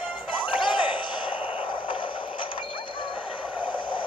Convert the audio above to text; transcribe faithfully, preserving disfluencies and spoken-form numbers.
Finish!